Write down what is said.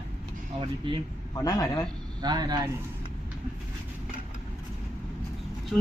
เอาวันดีพีม ขอนั่งหน่อยได้ไหม ได้ได้ดิ ช่วง